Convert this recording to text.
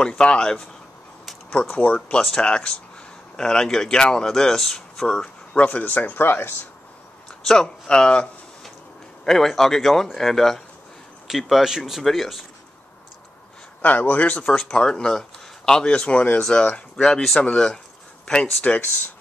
$25 per quart plus tax, and I can get a gallon of this for roughly the same price. So, anyway, I'll get going and keep shooting some videos. Alright, well, here's the first part, and the obvious one is grab you some of the Paintstix.